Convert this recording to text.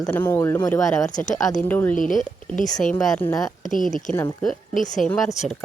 തന്നെ മുകളിലും ഒരു വര വരച്ചിട്ട് അതിന്റെ ഉള്ളിൽ ഡിസൈൻ വരുന്ന രീതിക്ക് നമുക്ക് ഡിസൈൻ വരച്ചെടുക്കാം.